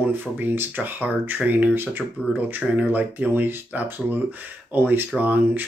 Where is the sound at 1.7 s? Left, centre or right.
Right.